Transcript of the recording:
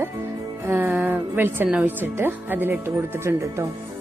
വെളിച്ചെണ്ണ ഒഴിച്ചിട്ട് അതിലിട്ട് കൊടുത്തിട്ടുണ്ട് കേട്ടോ.